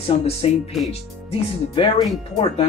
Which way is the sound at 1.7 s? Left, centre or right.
Left.